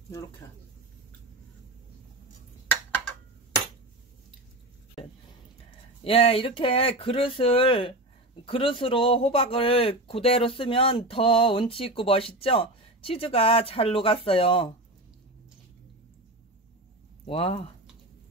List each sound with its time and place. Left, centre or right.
5.0 s a sound: left
6.0 s speech: left
17.3 s speech: left